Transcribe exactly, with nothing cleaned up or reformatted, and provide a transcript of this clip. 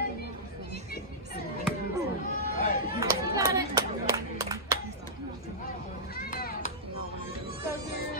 Got it.